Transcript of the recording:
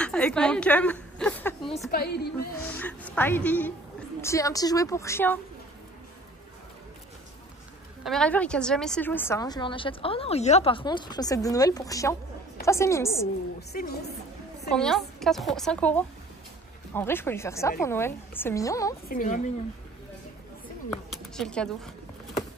Avec mon cum. Mon Spidey Man. Spidey. Un petit jouet pour chien. Ah mais River il casse jamais ses jouets, ça, hein, je lui en achète. Oh non, il y a par contre, chaussettes de Noël pour chien. Ça c'est Mims. Oh, c'est Mims. Combien? 4 euros, 5 euros. En vrai, je peux lui faire ça pour Noël. C'est mignon, non? C'est mignon. C'est mignon. J'ai le cadeau.